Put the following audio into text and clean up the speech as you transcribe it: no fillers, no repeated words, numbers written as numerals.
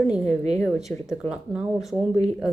நீங்கள் வேக வச்சு எடுத்துக்கலாம். நான் ஒரு சோம்பேறி.